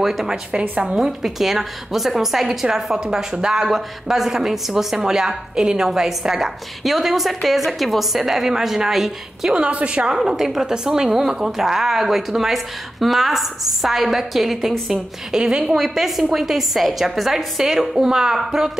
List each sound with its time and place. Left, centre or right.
0.0 s a woman's voice: centre
0.5 s a woman's voice: right
0.9 s a woman's voice: centre
9.5 s a woman's voice: right
10.1 s a woman's voice: centre